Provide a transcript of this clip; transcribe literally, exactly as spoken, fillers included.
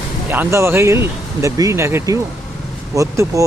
அந்த வகையில் இந்த பி நெகட்டிவ் ஒத்து போ.